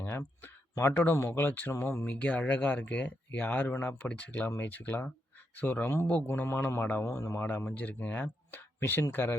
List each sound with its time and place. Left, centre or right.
0.0 s speech: left
1.7 s speech: left
2.0 s speech: centre
7.1 s speech: left
7.4 s speech: left